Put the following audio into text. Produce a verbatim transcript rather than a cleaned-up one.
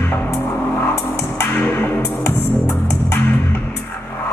(no speech)